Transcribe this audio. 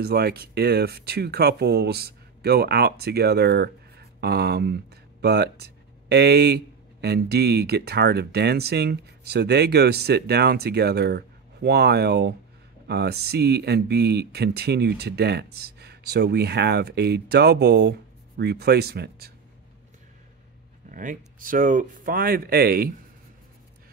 Like if two couples go out together, but A and D get tired of dancing, so they go sit down together while C and B continue to dance. So we have a double replacement. All right, so 5A.